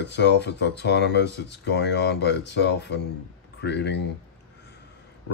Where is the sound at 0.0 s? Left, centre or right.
Left.